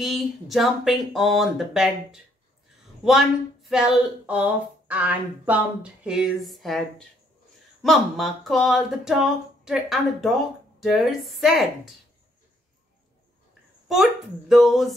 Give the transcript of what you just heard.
Jumping on the bed. One fell off and bumped his head. Mama called the doctor and the doctor said, "Put those